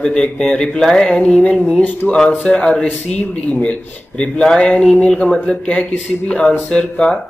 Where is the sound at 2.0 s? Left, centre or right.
Centre.